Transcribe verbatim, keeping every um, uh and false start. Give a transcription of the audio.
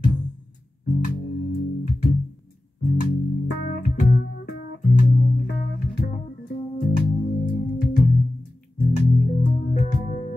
(no speech)